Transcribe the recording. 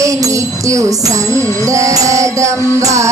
എനിക്കു സന്തതം.